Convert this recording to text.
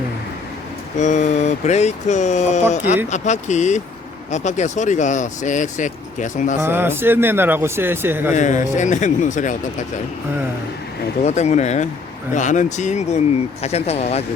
그 브레이크 앞바퀴. 앞바퀴 소리가 쌕쌕 계속 났어요. 아, 쎄 내나라고 쎄 해가지고. 네, 쎄 내는 소리하고 똑같죠. 예. 예, 그것 때문에 아는 지인분 카센터 와가지고.